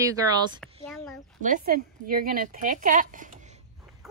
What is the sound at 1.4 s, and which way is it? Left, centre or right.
A woman's voice, right.